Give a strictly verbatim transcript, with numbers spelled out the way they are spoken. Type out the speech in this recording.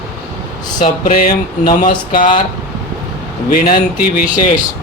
सप्रेम नमस्कार. विनंती विशेष.